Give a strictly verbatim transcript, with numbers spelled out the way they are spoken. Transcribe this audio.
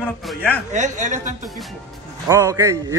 Pero ya. Él, él está en tu equipo. Oh, ok.